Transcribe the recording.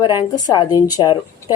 Rank సాధించారు.